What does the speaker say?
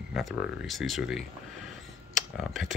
Not the rotaries. These are the